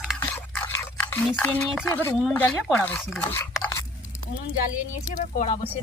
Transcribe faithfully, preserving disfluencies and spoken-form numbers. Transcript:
মিশিয়ে নিয়েছি। এবার উনুন জ্বালিয়ে কড়া বসিয়ে দেবো। উনুন জ্বালিয়ে নিয়েছি, এবার কড়া বসিয়ে।